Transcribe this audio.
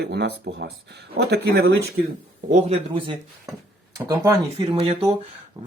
У нас погас. Отакий невеличкий огляд, друзі. У компанії фірми Ято.